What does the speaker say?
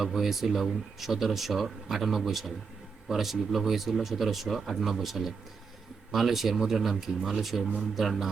হয়েছিল 1798 সালে। ফরাসি বিপ্লব হয়েছিল 1798 সালে। মালয়েশিয়ার মুদ্রার নাম কি? মালয়েশিয়ার মুদ্রার নাম।